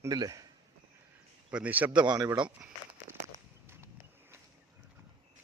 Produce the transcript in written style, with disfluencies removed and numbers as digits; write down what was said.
ഉണ്ടല്ലേ? ഇപ്പം നിശബ്ദമാണിവിടം.